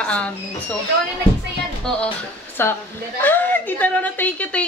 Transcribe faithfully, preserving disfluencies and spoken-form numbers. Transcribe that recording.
Amin. So, Ikaw na nag-isa yan. Oo. So, ay, Tita Rona, thank you, thank